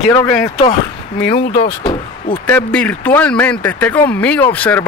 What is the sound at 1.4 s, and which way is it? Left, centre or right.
Speech, left.